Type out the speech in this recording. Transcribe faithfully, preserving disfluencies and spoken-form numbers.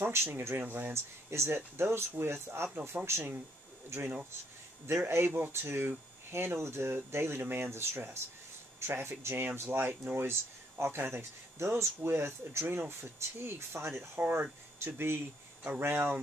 Functioning adrenal glands is that those with optimal functioning adrenals, they're able to handle the daily demands of stress, traffic jams, light, noise, all kind of things. Those with adrenal fatigue find it hard to be around.